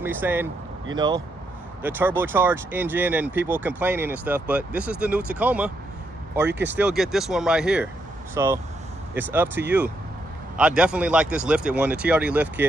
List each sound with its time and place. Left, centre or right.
0.0 s speech: centre